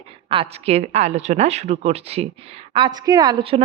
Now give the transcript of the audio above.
আজকের আলোচনা শুরু করছি। আজকের আলোচনা।